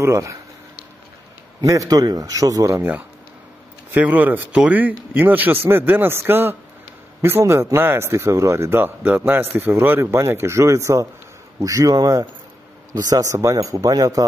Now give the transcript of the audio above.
Февруар. Не втори, бе, шо зборам ја? Февруар е втори, иначе сме денеска, мислам 19 февруари, да, 19 февруари, Бања Кежовица, уживаме, до сега се бањав у бањата.